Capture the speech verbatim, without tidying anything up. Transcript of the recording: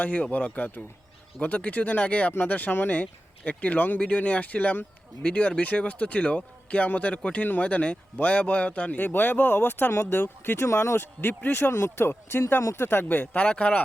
বরকাতু। গত কিছুদিন আগে আপনাদের সামনে একটি লং ভিডিও নিয়ে আসছিলাম। ভিডিওর বিষয়বস্তু ছিল কিয়ামতের কঠিন ময়দানে ভয়াবহতা নিয়ে। এই ভয়াবহ অবস্থার মধ্যেও কিছু মানুষ ডিপ্রেশন মুক্ত, চিন্তা মুক্ত থাকবে। তারা কারা?